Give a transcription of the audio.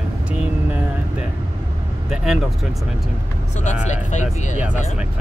The end of 2017. So that's like 5 years. Yeah, that's like